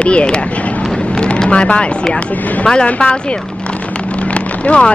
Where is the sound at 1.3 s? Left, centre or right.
Left.